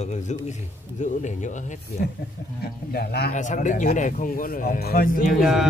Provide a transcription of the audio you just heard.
Giữ cái gì? Giữ để nhỡ hết việc. Để lại. Xác định như thế này không có là như.